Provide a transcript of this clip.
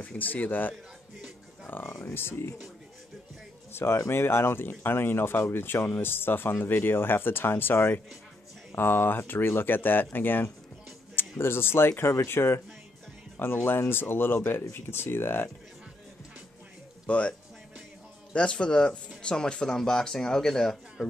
If you can see that. Let me see. Sorry, maybe I don't even know if I've been showing this stuff on the video half the time. Sorry. I have to relook at that again. But there's a slight curvature on the lens a little bit, if you can see that. But that's so much for the unboxing. I'll get a